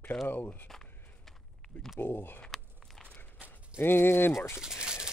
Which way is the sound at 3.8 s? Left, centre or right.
Left.